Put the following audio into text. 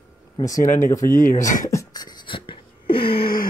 I've been seeing that nigga for years.